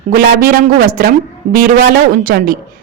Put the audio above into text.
గులాబీ రంగు వస్త్రం బీరువాలో ఉంచండి.